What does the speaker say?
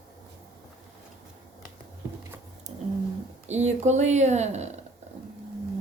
І коли